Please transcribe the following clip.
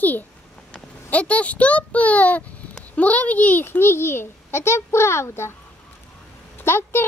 Это чтоб муравьи их не ели. Это правда. Ставьте.